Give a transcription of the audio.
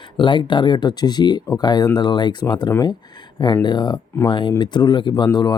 Like target వచ్చేసి ఒక 500 likes మాత్రమే. అండ్ మా మిత్రులకి, బంధువులు.